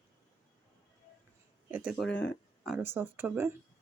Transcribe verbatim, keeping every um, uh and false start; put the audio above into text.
এতে করে আরও সফট হবে।